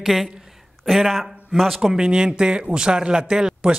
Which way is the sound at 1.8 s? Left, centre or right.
Centre.